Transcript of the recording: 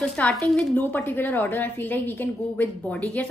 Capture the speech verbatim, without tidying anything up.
So starting with no particular order, I feel like we can go with body care.